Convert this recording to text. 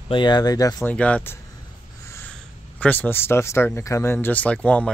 But yeah, they definitely got Christmas stuff starting to come in just like Walmart.